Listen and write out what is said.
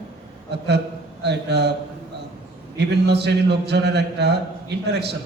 অর্থাৎ এটা বিভিন্ন শ্রেণীর লোকজনের একটা ইন্টারাকশন।